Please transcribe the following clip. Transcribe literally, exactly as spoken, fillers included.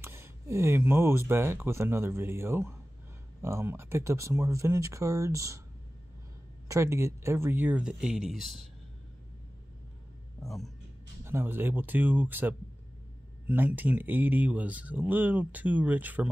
Hey, Moe's back with another video. Um, I picked up some more vintage cards. Tried to get every year of the eighties. Um, and I was able to, except nineteen eighty was a little too rich for my